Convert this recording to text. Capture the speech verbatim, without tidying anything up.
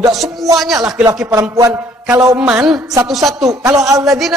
Semuanya laki-laki perempuan. Kalau man satu-satu, kalau alladzina.